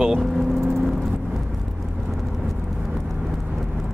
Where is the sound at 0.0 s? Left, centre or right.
Centre.